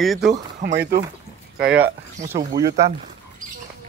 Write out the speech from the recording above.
Itu sama itu kayak musuh buyutan.